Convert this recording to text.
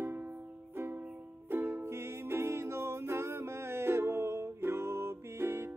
君の名前を呼び。